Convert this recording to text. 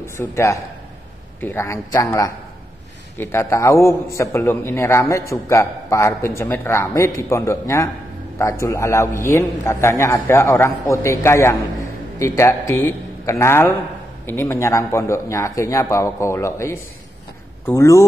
Sudah dirancang lah. Kita tahu sebelum ini rame juga Pak Harbin Smith rame di pondoknya Tajul Alawiyin, katanya ada orang OTK yang tidak dikenal ini menyerang pondoknya, akhirnya bawa golok. Dulu.